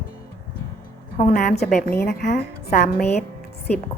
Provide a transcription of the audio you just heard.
ห้องน้ำจะแบบนี้นะคะ 3 เมตร 10